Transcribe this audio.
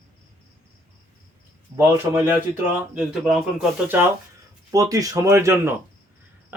বল সময় লেখচিত্র যদি তোমরা অঙ্কন করতে চাও, প্রতি সময়ের জন্য।